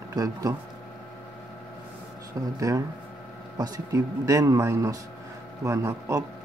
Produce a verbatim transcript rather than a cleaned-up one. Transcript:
twelve to. So there, positive, then minus one half of.